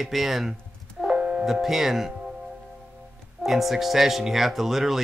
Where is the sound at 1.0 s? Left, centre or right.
Centre.